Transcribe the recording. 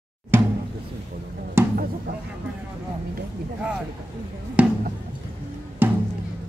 Azok a... Nem mindegy,.